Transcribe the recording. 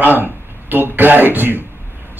To guide you.